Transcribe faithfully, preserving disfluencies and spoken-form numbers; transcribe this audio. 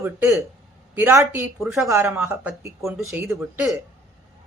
விட்டு பிராட்டியை புருஷகாரமாக பத்தி கொண்டு செய்துவிட்டு.